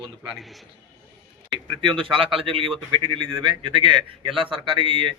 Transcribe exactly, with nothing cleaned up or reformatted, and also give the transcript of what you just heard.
ಒಂದು ಪ್ಲಾನ್ ಇದೆ ಸರ್. ಪ್ರತಿಯೊಂದು ಶಾಲಾ ಕಾಲೇಜುಗಳಿಗೆ ಇವತ್ತು ಭೇಟಿ ನೀಡಿದ್ದೇವೆ. ಜೊತೆಗೆ ಎಲ್ಲ ಸರ್ಕಾರಿ.